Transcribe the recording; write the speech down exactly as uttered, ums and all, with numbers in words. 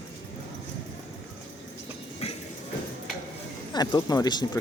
А тут новорічні.